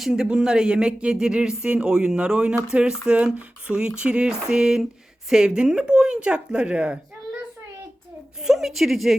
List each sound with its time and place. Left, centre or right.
0.0 s speech: centre
8.4 s a woman's voice: centre